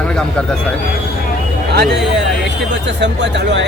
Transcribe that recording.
चांगले काम करतात साहेब. आज ST बसचा संप चालू आहे.